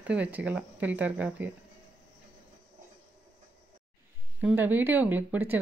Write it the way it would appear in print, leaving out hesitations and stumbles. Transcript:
வச்சுக்கலாம் ஃபில்டர் காஃபியை. இந்த வீடியோ உங்களுக்கு பிடிச்சிருந்தா.